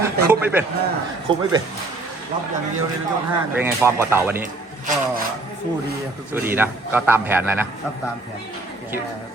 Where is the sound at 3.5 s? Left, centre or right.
Centre.